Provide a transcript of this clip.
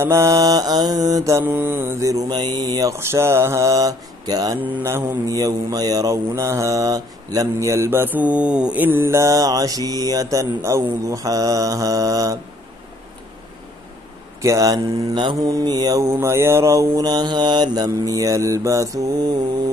إنما أنت منذر من يخشاها كأنهم يوم يرونها لم يلبثوا إلا عشية أو ضحاها. كأنهم يوم يرونها لم يلبثوا.